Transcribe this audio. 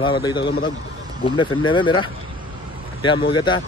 मतलब इधर उधर मतलब घूमने फिरने में मेरा टाइम हो गया था।